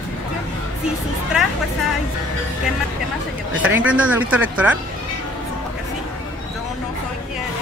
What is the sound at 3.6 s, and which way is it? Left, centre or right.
Speech, centre.